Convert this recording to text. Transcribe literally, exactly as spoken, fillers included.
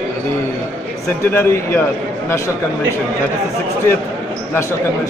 The centenary year National Convention, that is the sixtieth National Convention.